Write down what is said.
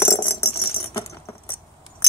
(no speech)